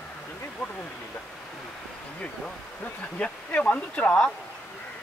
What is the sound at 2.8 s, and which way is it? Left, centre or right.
Speech, centre.